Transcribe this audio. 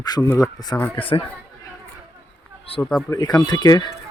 সুন্দর লাগতেছে আমার কাছে। সো তারপর এখান থেকে।